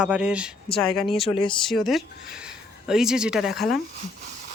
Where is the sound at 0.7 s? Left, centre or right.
Centre.